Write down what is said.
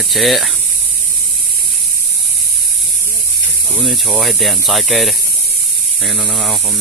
Che. Tuni chu hi den chai kei de. Nang nang nang.